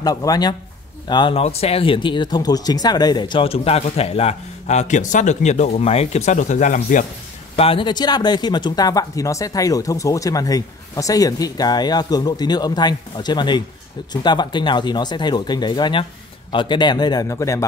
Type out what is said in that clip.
Động các bác nhé. Đó, nó sẽ hiển thị thông số chính xác ở đây để cho chúng ta có thể là kiểm soát được nhiệt độ của máy, kiểm soát được thời gian làm việc. Và những cái chiết áp ở đây khi mà chúng ta vặn thì nó sẽ thay đổi thông số trên màn hình, nó sẽ hiển thị cái cường độ tín hiệu âm thanh ở trên màn hình. Chúng ta vặn kênh nào thì nó sẽ thay đổi kênh đấy các bác nhé. Ở cái đèn đây là nó có đèn báo.